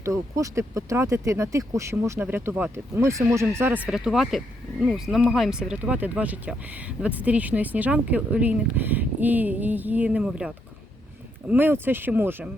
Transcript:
То кошти потратити на тих, кого ще можна врятувати. Ми все можемо зараз врятувати, ну, намагаємося врятувати два життя: 20-річної Сніжанки Олійник і її немовлятка. Ми оце ще можемо.